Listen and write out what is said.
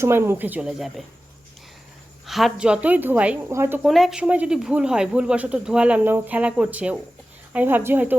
সময় মুখে চলে যাবে। হাত যতই ধোয়াই, হয়তো কোনো এক সময় যদি ভুল হয়, ভুলবশত ধোয়ালাম না, ও খেলা করছে, আমি ভাবছি হয়তো।